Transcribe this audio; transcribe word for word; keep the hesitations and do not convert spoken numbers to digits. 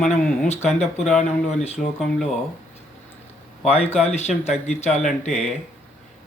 మనము స్కంద పురాణంలోని శ్లోకంలో వాయు కాలుష్యం తగ్గించాలంటే.